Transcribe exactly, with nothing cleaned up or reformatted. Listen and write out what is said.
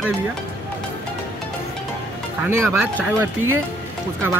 भैया खाने के बाद चाय वाय पी के उसका बाद।